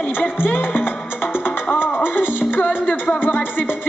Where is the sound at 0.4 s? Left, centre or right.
Left.